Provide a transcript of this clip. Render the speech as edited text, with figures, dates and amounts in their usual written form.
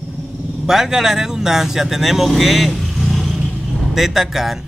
Valga la redundancia, tenemos que destacar.